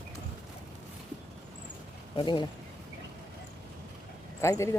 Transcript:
ஓகேங்களா? காய் தெரியுது.